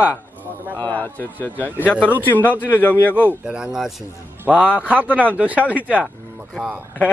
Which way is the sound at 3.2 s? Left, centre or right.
Centre.